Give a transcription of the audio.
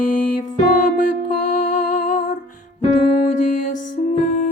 Фа бекар, до дієз мі.